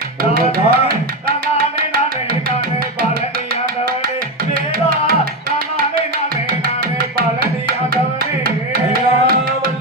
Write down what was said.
முருகா. நானே நானே நானே பழனி ஆண்டவனே, வேலா நானே நானே நானே பழனி ஆண்டவனே. ஐயா.